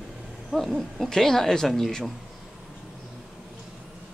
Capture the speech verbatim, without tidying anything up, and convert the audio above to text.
Well, okay, that is unusual.